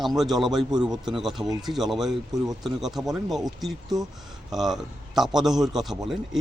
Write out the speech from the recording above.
আমরা জলবায়ু পরিবর্তনের কথা বলছি, জলবায়ু পরিবর্তনের কথা বলেন বা অতিরিক্ত তাপদাহের কথা বলেন,